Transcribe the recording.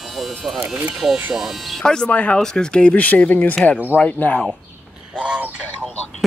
All right, let me call Sean. Come to my house because Gabe is shaving his head right now. Well, okay, hold on.